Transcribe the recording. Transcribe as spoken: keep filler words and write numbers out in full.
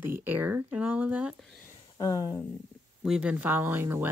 The air and all of that. Um, we've been following the weather.